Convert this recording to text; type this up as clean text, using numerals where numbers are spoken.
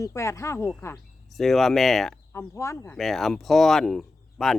1856 ค่ะ ชื่อว่าแม่ อำพรค่ะ แม่อำพรบ้าน